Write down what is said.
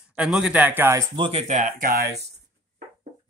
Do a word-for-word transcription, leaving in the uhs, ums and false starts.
And look at that, guys. Look at that, guys.